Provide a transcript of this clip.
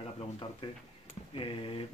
Era preguntarte.